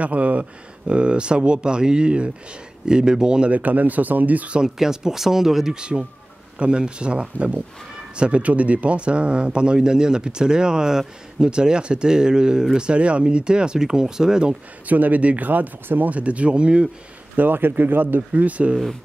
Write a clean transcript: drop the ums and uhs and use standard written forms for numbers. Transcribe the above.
Savoie-Paris. Mais bon, on avait quand même 70-75% de réduction, quand même, ça va. Mais bon, ça fait toujours des dépenses, hein. Pendant une année, on n'a plus de salaire. Notre salaire, c'était le salaire militaire, celui qu'on recevait. Donc, si on avait des grades, forcément, c'était toujours mieux d'avoir quelques grades de plus.